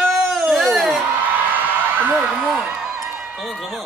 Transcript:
Come on, come on. Come on, come on.